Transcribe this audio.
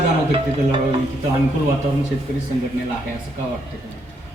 जाणवतं की तिथं लढाई, तिथं अनुकूल वातावरण शेतकरी संघटनेला आहे असं का वाटतं तुम्हाला?